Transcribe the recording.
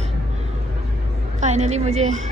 Finally मुझे।